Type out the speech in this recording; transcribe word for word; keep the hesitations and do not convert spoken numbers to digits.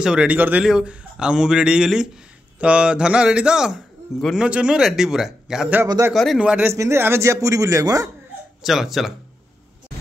ସବୁ ରେଡ଼ି କରିଦେଲି ଆଉ ମୁଁ ବି ରେଡ଼ି ହେଇଗଲି। ତ ଧନ ରେଡ଼ି ତ? ଗୁନୁ ଚୁନୁ ରେଡ଼ି ପୁରା, ଗାଧୁଆ ପାଧୁଆ କରି ନୂଆ ଡ୍ରେସ୍ ପିନ୍ଧି ଆମେ ଯିବା ପୁରୀ ବୁଲିବାକୁ। ହଁ, ଚଲ ଚଲ।